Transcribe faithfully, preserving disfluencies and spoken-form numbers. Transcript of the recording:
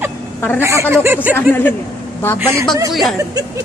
Para nakakaloko ko si Annalyn eh. Babalibag ko yan.